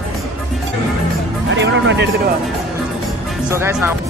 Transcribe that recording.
So guys, நான்.